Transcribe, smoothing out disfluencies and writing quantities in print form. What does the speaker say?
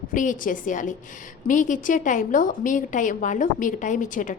Free ఇచ్చేసేయాలి. మీకు ఇచ్చే టైంలో మీకు టైం వాళ్ళు మీకు టైం ఇచ్చేటట్టు.